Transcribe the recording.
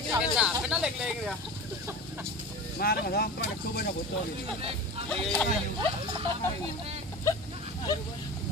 Mara, mara, coba na foto.